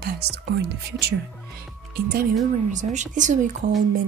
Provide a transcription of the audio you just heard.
Past or in the future. In time and memory research, this will be called.